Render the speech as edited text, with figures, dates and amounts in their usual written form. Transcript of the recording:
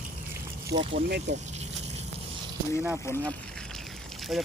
กลัวฝนไม่ตก ตรงนี้หน้าฝนครับ ก็จะ